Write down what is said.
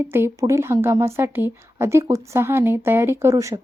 ते पुढील हंगामासाठी अधिक उत्साहाने तयारी करू शकतील.